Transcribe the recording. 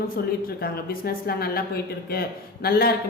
சொல்லிட்டு இருக்காங்க. பிஸ்னஸ்லாம் நல்லா போயிட்டு இருக்கு, நல்லா இருக்கு.